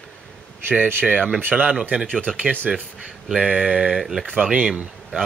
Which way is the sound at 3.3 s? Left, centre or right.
Right.